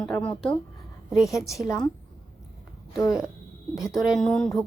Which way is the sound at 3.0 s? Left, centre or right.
Centre.